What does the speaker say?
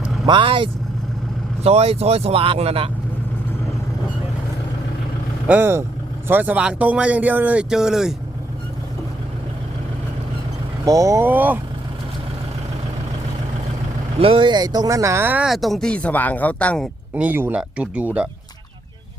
ไม่ ซอยสว่างนั่นนะ เออ ซอยสว่างตรงมาอย่างเดียวเลย เจอเลย โบ เลยไอ้ตรงนั้นนะตรงที่สว่างเขาตั้งนี่อยู่น่ะ จุดอยู่น่ะ